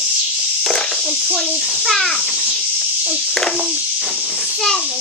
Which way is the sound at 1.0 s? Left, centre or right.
Centre.